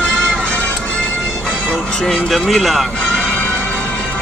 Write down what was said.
Approaching the Miller.